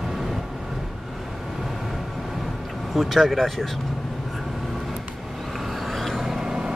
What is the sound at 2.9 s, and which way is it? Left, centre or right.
Speech, centre.